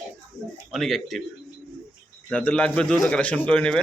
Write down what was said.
অনেক অ্যাক্টিভ। যাদের লাগবে দ্রুত কালেকশন করে নেবেন।